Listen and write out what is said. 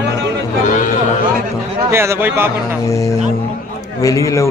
பார்த்தோம். அதை போய் பார்ப்போம். வெளியில்.